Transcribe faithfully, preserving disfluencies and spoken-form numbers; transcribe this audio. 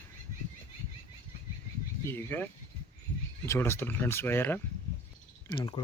ಈಗ ಜೋಡಿಸ್ತಾರೆ ಫ್ರೆಂಡ್ಸ್ ವಯರ ನೋಡ್ಕೊಳ್ಳಿ.